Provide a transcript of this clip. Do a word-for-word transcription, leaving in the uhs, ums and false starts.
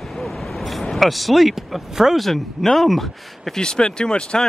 Asleep, frozen, numb, if you spent too much time.